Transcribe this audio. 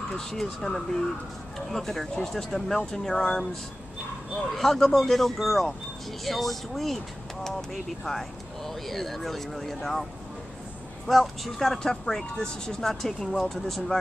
Because she is going to be, look at her, she's just a melt in your arms. Oh, yeah. Huggable little girl. She's so sweet. Oh, baby pie. Oh, yeah. She's really, really a doll. Well, she's got a tough break. She's not taking well to this environment.